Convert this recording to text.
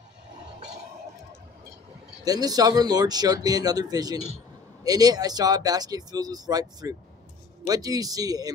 Then the Sovereign Lord showed me another vision. In it I saw a basket filled with ripe fruit. What do you see,